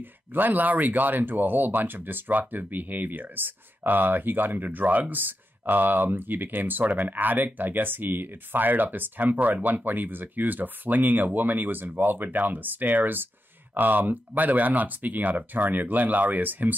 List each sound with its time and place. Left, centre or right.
0.0 s speech: right